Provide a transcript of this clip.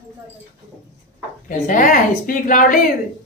कैसे है? Speak loudly.